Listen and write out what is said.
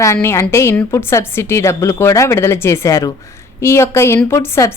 అంటే input subsidy డబ్బులు కూడా విడుదల చేశారు. ఈ యొక్క ఇన్పుట్